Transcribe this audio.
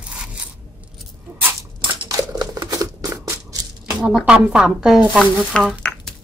เรามาตำสามเกลอกันนะคะ